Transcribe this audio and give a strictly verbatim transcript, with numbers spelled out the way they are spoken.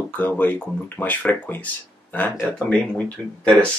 Canva aí com muito mais frequência, né? É também muito interessante.